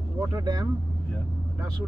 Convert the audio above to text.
Water dam. Yeah. Dassu